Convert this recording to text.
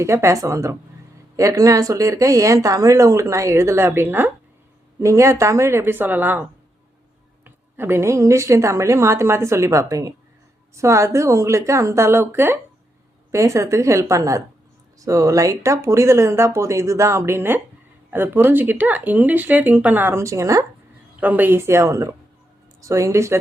பேச வந்துடும். ஏற்கனவே நான் சொல்லியிருக்கேன், ஏன் தமிழில் உங்களுக்கு நான் எழுதலை அப்படின்னா, நீங்கள் தமிழ் எப்படி சொல்லலாம் அப்படின்னு இங்கிலீஷ்லேயும் தமிழ்லையும் மாற்றி மாற்றி சொல்லி பார்ப்பீங்க. ஸோ அது உங்களுக்கு அந்த அளவுக்கு பேசுகிறதுக்கு ஹெல்ப் பண்ணாது. ஸோ லைட்டாக புரிதல் இருந்தால் போதும், இதுதான் அப்படின்னு அதை புரிஞ்சுக்கிட்டு இங்கிலீஷ்லேயே திங்க் பண்ண ஆரம்பிச்சிங்கன்னா ரொம்ப ஈஸியாக வந்துடும். ஸோ இங்கிலீஷில்.